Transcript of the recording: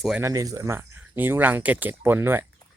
สวยนะดินสวยมาก มีลูกรังเกล็ดเกล็ดปนด้วย